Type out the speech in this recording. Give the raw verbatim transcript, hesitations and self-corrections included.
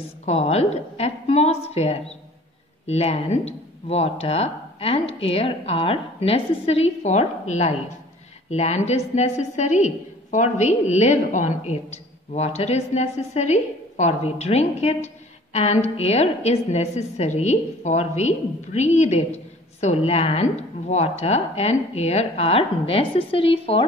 Called atmosphere. Land, water and air are necessary for life. Land is necessary for we live on it. Water is necessary for we drink it. And air is necessary for we breathe it. So land, water and air are necessary for